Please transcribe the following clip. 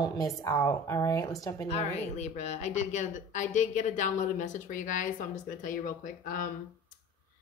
Miss out. All right, let's jump in. All right, Libra. I did get a downloaded message for you guys, so I'm just gonna tell you real quick.